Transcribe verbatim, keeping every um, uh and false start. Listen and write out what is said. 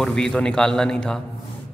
और वी तो निकालना नहीं था।